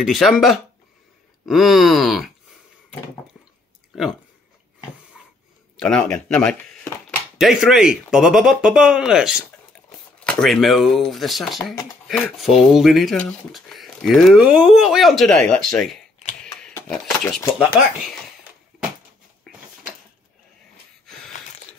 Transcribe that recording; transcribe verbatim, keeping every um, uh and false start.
December. Mmm. Oh. Gone out again. Never mind. Day three. Ba ba ba ba ba ba. Let's remove the sausage. Folding it out. You, what are we on today? Let's see. Let's just put that back.